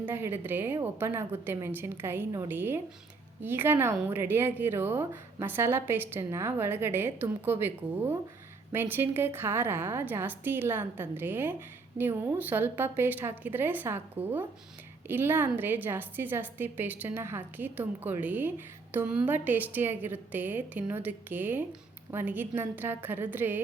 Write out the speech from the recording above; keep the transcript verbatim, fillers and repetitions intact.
ಹಿಡಿದ್ರೆ ಓಪನ್ ಆಗುತ್ತೆ ಮೆಣಸಿನ್ಕಾಯಿ ನೋಡಿ. ಈಗ ನಾವು ರೆಡಿಯಾಗಿರೋ ಮಸಾಲ ಪೇಸ್ಟನ್ನು ಒಳಗಡೆ ತುಂಬ್ಕೋಬೇಕು. ಮೆಣಸಿನ್ಕಾಯಿ ಖಾರ ಜಾಸ್ತಿ ಇಲ್ಲ ಅಂತಂದರೆ ನೀವು ಸ್ವಲ್ಪ ಪೇಸ್ಟ್ ಹಾಕಿದರೆ ಸಾಕು, ಇಲ್ಲ ಅಂದರೆ ಜಾಸ್ತಿ ಜಾಸ್ತಿ ಪೇಸ್ಟನ್ನು ಹಾಕಿ ತುಂಬ್ಕೊಳ್ಳಿ. ತುಂಬ ಟೇಸ್ಟಿಯಾಗಿರುತ್ತೆ ತಿನ್ನೋದಕ್ಕೆ. ಒಣಗಿದ ನಂತರ ಕರೆದ್ರೆ.